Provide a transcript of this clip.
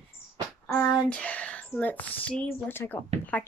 And let's see what I got packed.